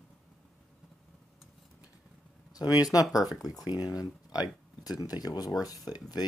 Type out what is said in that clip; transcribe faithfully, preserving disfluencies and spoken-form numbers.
So, I mean, it's not perfectly clean, and I didn't think it was worth the, the